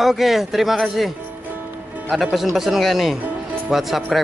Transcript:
Oke, terima kasih. Ada pesan-pesan nggak nih buat subscribe?